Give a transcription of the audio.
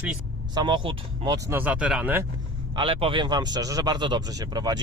Samochód mocno zatyrany, ale powiem Wam szczerze, że bardzo dobrze się prowadzi.